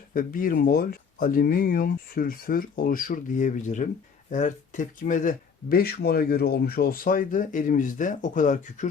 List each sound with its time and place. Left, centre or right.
0.1 s speech: left